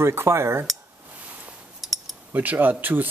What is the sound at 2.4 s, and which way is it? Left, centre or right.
Speech, right.